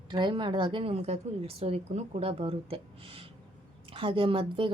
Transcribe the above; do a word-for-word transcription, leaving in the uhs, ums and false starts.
Try ಮಾಡಿದಾಗ ನಿಮ್ಗೆ ಅದು ಇಡ್ಸೋದಕ್ಕೂ ಕೂಡ ಬರುತ್ತೆ. ಹಾಗೆ ಮದುವೆ.